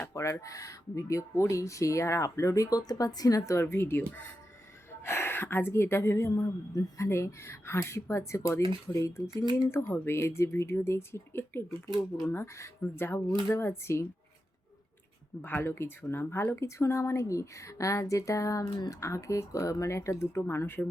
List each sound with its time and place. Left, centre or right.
0.1 s speech: left
3.6 s a woman's voice: left
4.9 s a woman's voice: left
15.4 s a woman's voice: left